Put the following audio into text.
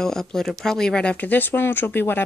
Uploaded probably right after this one, which will be what I